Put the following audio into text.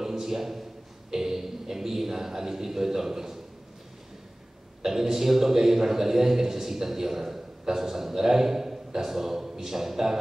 Provincia envíen al distrito de Tornquist. También es cierto que hay otras localidades que necesitan tierra, caso Sandungaray, caso Villa Ventana,